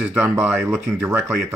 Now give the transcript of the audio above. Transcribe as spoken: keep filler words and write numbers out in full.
Is done by looking directly at the